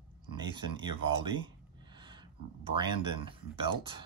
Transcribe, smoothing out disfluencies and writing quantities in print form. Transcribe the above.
Nathan Eovaldi, Brandon Belt.